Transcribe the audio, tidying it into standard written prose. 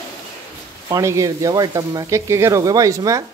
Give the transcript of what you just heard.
पानी गिर दिया भाई टब में। के के गिरोगे भाई इसमें?